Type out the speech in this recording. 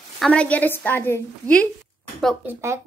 I'm gonna get it started. Yeah. Bro, it's back.